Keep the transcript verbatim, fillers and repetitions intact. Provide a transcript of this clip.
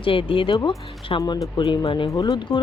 দিয়ে দেবো সামান্য পরিমাণে হলুদ গুঁড়ো।